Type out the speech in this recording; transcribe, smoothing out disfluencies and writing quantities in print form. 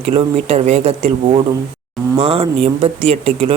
Kilometre வேகத்தில் ஓடும். மான் 88 கிலோ.